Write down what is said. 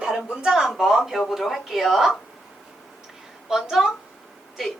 다른 문장 한번 배워보도록 할게요. 먼저 이제